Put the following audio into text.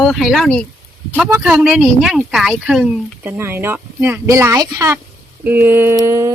ให้เล่านี่มาพอเคิงเด้นี่ย่างกายเคิง จะไหนเนาะ เนี่ยได้หลายคัก เออ